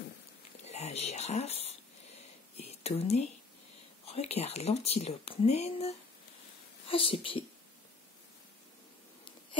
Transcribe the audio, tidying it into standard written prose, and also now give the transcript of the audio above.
La girafe, étonnée, regarde l'antilope naine à ses pieds.